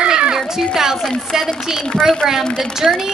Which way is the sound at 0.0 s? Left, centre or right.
Right.